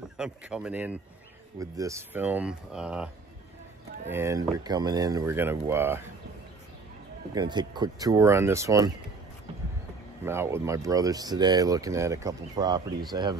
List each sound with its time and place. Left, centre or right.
0.2 s speech: centre
4.1 s speech: centre
7.3 s speech: centre
10.2 s speech: centre